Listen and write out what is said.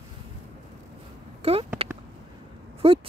Kom. Voet.